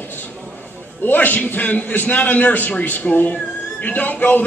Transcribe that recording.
Washington is not a nursery school. You don't go